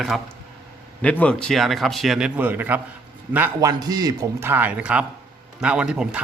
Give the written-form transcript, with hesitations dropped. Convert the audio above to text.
นะครับ Network Share นะครับ Share Network นะครับ ณวันที่ผมถ่ายนะครับ ณวันที่ผมถ่าย